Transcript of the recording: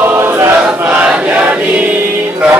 Las mañanitas.